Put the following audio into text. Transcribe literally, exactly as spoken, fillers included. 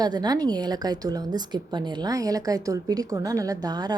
அதுனா நீங்கள் ஏலக்காய் தூளை வந்து ஸ்கிப் பண்ணிடலாம். ஏலக்காய் தூள் பிடிக்கும்னா நல்லா தாரா.